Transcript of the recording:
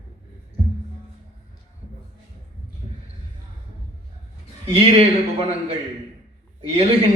ஈரேழு புவனங்கள் எழுகின்ற.